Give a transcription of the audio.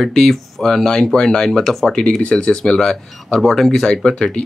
39.9 मतलब 40 degree Celsius मिल रहा है और बॉटम की साइड पर 30।